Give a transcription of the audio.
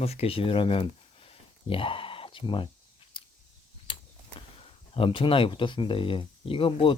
스케 지느러면, 이야, 정말 엄청나게 붙었습니다. 이게 이거 뭐.